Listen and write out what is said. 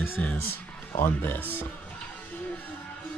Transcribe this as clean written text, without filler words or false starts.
This is on this.